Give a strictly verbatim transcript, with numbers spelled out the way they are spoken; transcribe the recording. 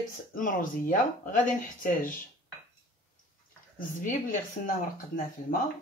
المروزيه غادي نحتاج الزبيب اللي غسلناه ورقدناه في الماء.